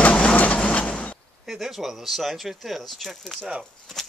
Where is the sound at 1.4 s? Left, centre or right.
Centre.